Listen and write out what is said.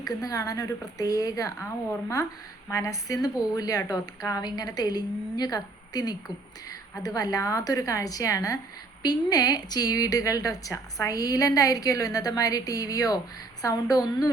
നിൽക്കുന്ന കാണാനൊരു പ്രത്യേക ആ ഓർമ്മ മനസ്സിൽ നിന്ന് പോവില്ല കേട്ടോ. കാവിങ്ങനെ തെളിഞ്ഞ് കത്തി നിൽക്കും. അത് വല്ലാത്തൊരു കാഴ്ചയാണ്. പിന്നെ ചീവീടുകളുടെ ഒച്ച സൈലന്റ് ആയിരിക്കുമല്ലോ. ഇന്നത്തെ മാതിരി TVയോ സൗണ്ടോ ഒന്നും.